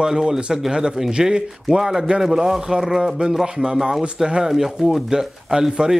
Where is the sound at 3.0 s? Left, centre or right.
Right.